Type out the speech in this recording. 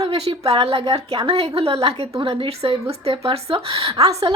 বেশি প্যারা লাগে। আর কেন এগুলো লাগে তোমরা নিশ্চয়ই বুঝতে পারছো। আসলে।